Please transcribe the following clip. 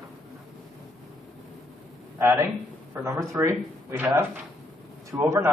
Adding, for number 3, we have 2 over 9.